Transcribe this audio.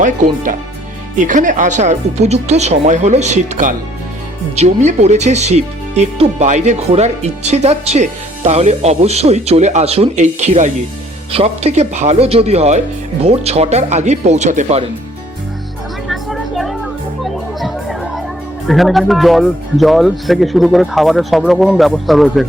কোনটা? এখানে আসার উপযুক্ত সময় হলো শীতকাল। জমিয়ে পড়েছে শীত, একটু বাইরে ঘোরার ইচ্ছে যাচ্ছে, তাহলে অবশ্যই চলে আসুন এই ক্ষীরাইয়ে। সব থেকে ভালো যদি হয় ভোর 6টার আগে পৌঁছাতে পারেন। এখানে কিন্তু জল থেকে শুরু করে খাবারের সব রকম ব্যবস্থা রয়েছে।